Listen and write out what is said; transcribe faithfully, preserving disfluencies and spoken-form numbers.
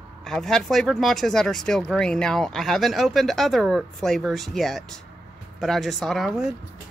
I've had flavored matchas that are still green. Now, I haven't opened other flavors yet, but I just thought I would.